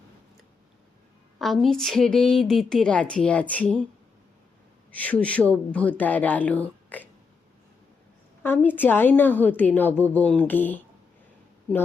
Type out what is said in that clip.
আমি ছেড়েই দিতে রাজি আছি সুসভ্যতার আলোক। আমি চাই না হতে নববঙ্গে।